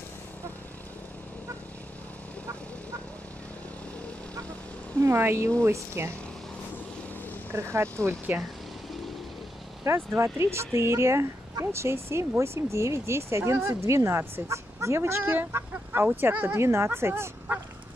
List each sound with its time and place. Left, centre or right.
5.0 s speech: right
7.5 s speech: right
8.3 s speech: right
9.8 s speech: right